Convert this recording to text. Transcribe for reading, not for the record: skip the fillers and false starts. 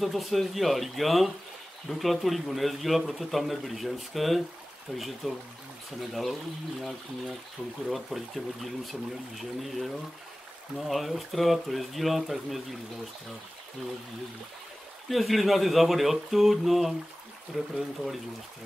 To se jezdila liga, Dukla tu ligu nejezdila, protože tam nebyly ženské, takže to se nedalo nějak konkurovat proti těm oddílům, co měli i ženy, že jo. No ale Ostrava to jezdila, tak jsme jezdili za Ostravu. Jezdili jsme na ty závody odtud, no a reprezentovali jsme Ostravu.